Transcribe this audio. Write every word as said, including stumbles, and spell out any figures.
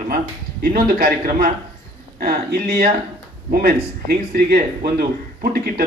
ಇನ್ನೊಂದು ಕಾರ್ಯಕ್ರಮ, ಆ, ಇಲ್ಲಿಯ ವುಮೆನ್ಸ್, ಹೆಂಗಸರಿಗೆ ಒಂದು ಪುಟ್ ಕಿಟ್.